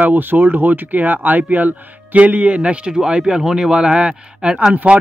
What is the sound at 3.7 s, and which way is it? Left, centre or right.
Speech, right.